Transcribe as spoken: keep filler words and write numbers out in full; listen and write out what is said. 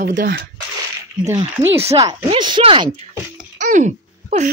Да, да. Миша, Мишань! М-м,